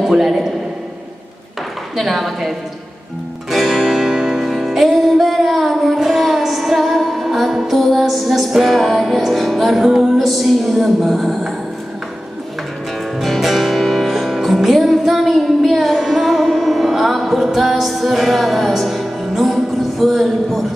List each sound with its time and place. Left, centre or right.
0.0 s a man's voice: centre
2.0 s music: centre
10.1 s music: centre
13.2 s music: centre